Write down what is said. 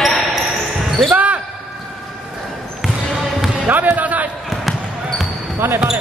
嚟翻，20秒打晒，翻嚟翻嚟。